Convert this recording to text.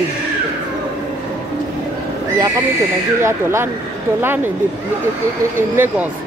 We are coming to Nigeria to land in Lagos.